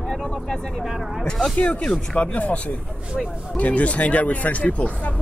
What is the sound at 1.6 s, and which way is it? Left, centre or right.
Speech, left.